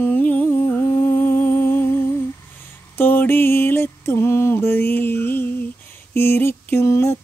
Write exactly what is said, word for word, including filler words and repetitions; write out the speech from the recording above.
തൊടിയിലെ തുമ്പയിൽ ഇരിക്കുന്ന.